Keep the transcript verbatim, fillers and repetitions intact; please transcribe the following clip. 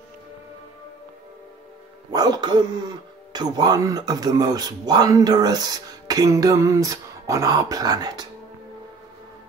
Welcome to one of the most wondrous kingdoms on our planet.